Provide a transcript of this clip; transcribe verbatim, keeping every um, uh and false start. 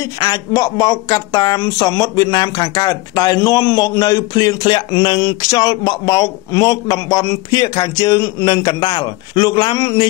អាចបក់បោកកាត់តាមសមុទ្រវៀតណាមខាងកើត ដែលនាំមកនូវភ្លៀងធ្លាក់និងខ្យល់បក់បោកមកតំបន់ភាគខាងជើងនិងកណ្ដាល។ លោកឡាំនា